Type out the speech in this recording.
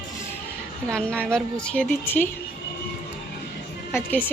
রান্না এবার বসিয়ে দিচ্ছি আজকে।